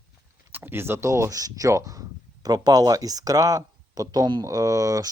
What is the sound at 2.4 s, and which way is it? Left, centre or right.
Speech, right.